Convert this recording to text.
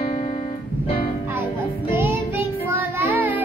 I was living for life.